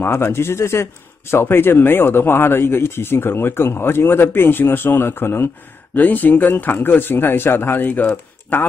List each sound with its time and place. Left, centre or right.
0.0 s speech: left